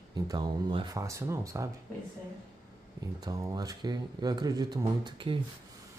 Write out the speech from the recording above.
Então não é fácil não, sabe? Pois é. Então acho que eu acredito muito que.